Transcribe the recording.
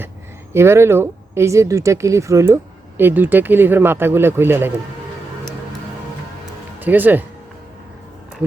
এবার হইলো এই যে দুইটা ক্লিপ রইলো, এই দুইটা ক্লিপের মাথাগুলো খুলে লাগবেন, ঠিক আছে?